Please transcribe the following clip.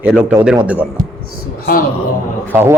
এ লোকটা ওদের মধ্যে গণ্য। ফাহুয়া।